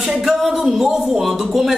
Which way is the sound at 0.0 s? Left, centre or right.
Centre.